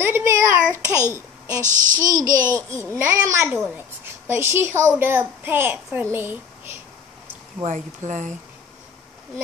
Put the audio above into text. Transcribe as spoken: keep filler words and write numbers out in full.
Little bit of her cake, and she didn't eat none of my donuts. But she held up pack for me. While you play?